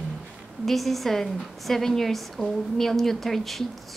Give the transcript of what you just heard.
This is a 7 years old male neutered Shih Tzu.